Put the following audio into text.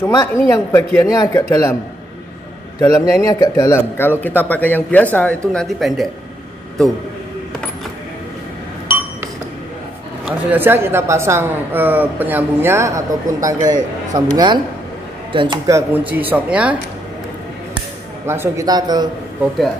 Cuma ini yang bagiannya agak dalam. Dalamnya ini agak dalam. Kalau kita pakai yang biasa itu nanti pendek. Tuh. Langsung saja kita pasang penyambungnya ataupun tangkai sambungan dan juga kunci shocknya. Langsung kita ke roda.